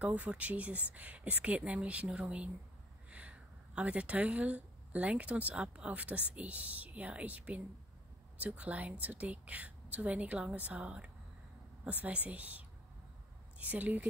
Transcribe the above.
Go for Jesus. Es geht nämlich nur um ihn. Aber der Teufel lenkt uns ab auf das Ich. Ja, ich bin zu klein, zu dick, zu wenig langes Haar. Was weiß ich. Diese Lüge.